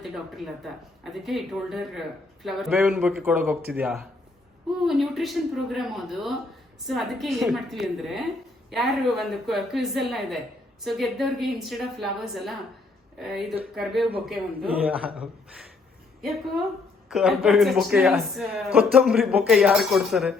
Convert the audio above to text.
Doctor Lata. ಅದಕ್ಕೆ I told her flower. ಬೇವಿನ bouquet ಕೊಡೋಕ್ ಹೋಗ್ತಿದ್ಯಾ? ಹ್ಞೂ, ನ್ಯೂಟ್ರಿಷನ್ ಪ್ರೋಗ್ರಾಮ್ ಅದು. ಸೊ ಅದಕ್ಕೆ ಏನ್ ಮಾಡ್ತೀವಿ ಅಂದ್ರೆ, ಯಾರು ಒಂದು ಕ್ವಿಸ್ ಎಲ್ಲ ಇದೆ, ಸೊ ಗೆದ್ದವ್ರಿಗೆ instead of flowers ಎಲ್ಲ ಇದು ಕರ್ಬೇವು ಬೊಕ್ಕೆ ಒಂದು. ಯಾಕೋ? ಕರ್ಬೇವಿನ ಬೊಕ್ಕೆ ಕೊತ್ತಂಬರಿ ಬೊಕ್ಕೆ ಯಾರು ಕೊಡ್ತಾರೆ?